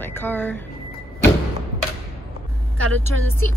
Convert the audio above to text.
My car. Got to turn the seat.